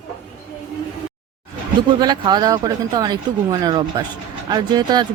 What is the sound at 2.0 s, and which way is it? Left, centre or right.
Speech, centre.